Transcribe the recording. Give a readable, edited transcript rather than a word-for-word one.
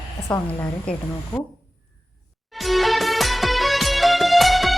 Song എല്ലാവരും കേട്ടു നോക്കൂ.